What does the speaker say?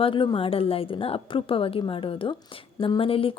ಯಾವಾಗಲೂ ಮಾಡಲ್ಲ ಇದನ್ನು, ಅಪರೂಪವಾಗಿ ಮಾಡೋದು. ನಮ್ಮನೇಲಿ.